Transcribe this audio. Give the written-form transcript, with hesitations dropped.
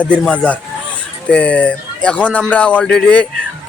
মাজার। তে এখন আমরা অলরেডি।